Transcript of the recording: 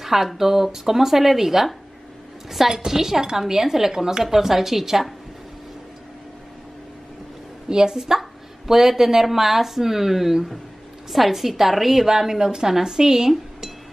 Hot dogs, como se le diga. Salchichas también, se le conoce por salchicha. Y así está. Puede tener más salsita arriba, a mí me gustan así.